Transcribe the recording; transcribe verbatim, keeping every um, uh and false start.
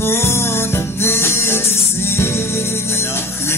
Ano?